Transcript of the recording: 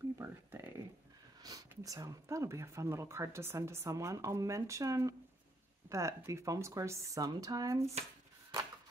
Birthday. And so that'll be a fun little card to send to someone. I'll mention that the foam squares sometimes